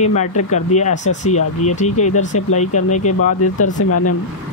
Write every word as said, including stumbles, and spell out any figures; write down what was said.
Matric कर दिया, S S C आ गई है, ठीक है। इधर से अप्लाई करने के बाद इधर से मैंने।